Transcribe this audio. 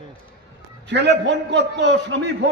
ছেলে ফোন করতো, স্বামী ফোন।